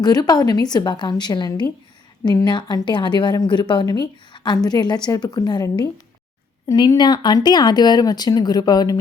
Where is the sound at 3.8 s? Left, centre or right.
Left.